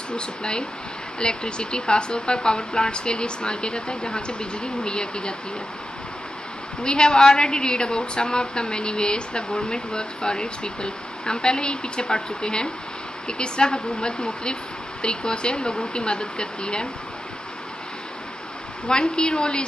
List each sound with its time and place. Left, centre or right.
0.1 s a woman's voice: left
6.8 s a woman's voice: left
18.9 s speech: left